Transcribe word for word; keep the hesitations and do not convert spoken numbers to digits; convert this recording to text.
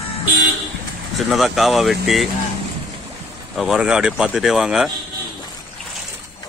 சின்னதாக காவா வெட்டி பாருங்க, அப்படியே பார்த்துட்டே வாங்க.